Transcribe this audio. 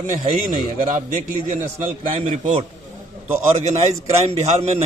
में है ही नहीं। अगर आप देख लीजिए national crime report, तो ऑर्गेनाइज क्राइम बिहार में।